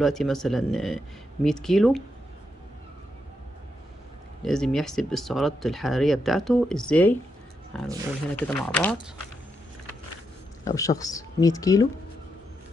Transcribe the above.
دلوقتي مثلا 100 كيلو، لازم يحسب السعرات الحرارية بتاعته إزاي. هنقول هنا كده مع بعض، لو شخص 100 كيلو.